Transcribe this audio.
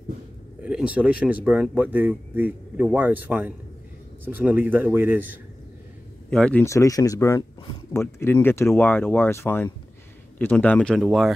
The insulation is burnt, but the wire is fine. So I'm just going to leave that the way it is. All right, the insulation is burnt, but it didn't get to the wire. The wire is fine. There's no damage on the wire.